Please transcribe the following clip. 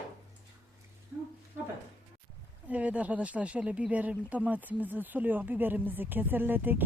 Kapat. Evet arkadaşlar, şöyle biberim, domatesimizi suluyor, biberimizi keserledik.